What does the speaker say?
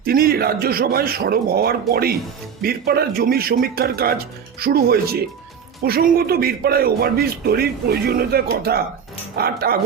তিনি রাজ্যসভায় সরব হওয়ার পরই বীরপাড়ার জমি সমীক্ষার কাজ শুরু হয়েছে। প্রসঙ্গত, বীরপাড়ায় ওভারব্রিজ তৈরির প্রয়োজনীয়তার কথা 8 আগস্ট।